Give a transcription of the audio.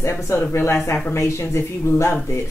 Episode of Real Ass Affirmations. If you loved it,